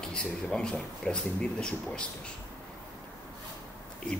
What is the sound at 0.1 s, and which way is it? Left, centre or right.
A man's voice, centre.